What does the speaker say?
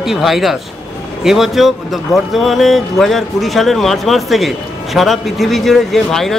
Virus এবছর বর্তমানে 2020 সালের মার্চ মাস থেকে সারা পৃথিবী জুড়ে যে ভাইরাস।